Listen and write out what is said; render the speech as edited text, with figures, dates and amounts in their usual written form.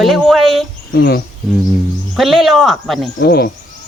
เลยอวย อืม เพิ่นเลยลอกบัดนี้ โอ้